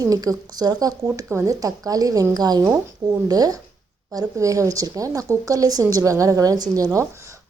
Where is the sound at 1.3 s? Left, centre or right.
Right.